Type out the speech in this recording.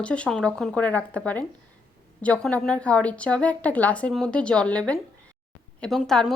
বছর সংরক্ষণ করে রাখতে পারেন। যখন আপনার খাওয়ার ইচ্ছা হবে একটা গ্লাসের মধ্যে জল নেবেন এবং তার